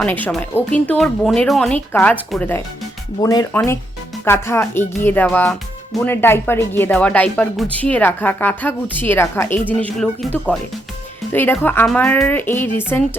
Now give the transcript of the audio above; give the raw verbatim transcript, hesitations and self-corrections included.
অনেক সময় ও কিন্তু ওর বোনেরও অনেক কাজ করে দেয়, বোনের অনেক কাঁথা এগিয়ে দেওয়া, বোনের ডাইপার এগিয়ে দেওয়া, ডাইপার গুছিয়ে রাখা, কাঁথা গুছিয়ে রাখা, এই জিনিসগুলোও কিন্তু করে। তো এই দেখো, আমার এই রিসেন্ট।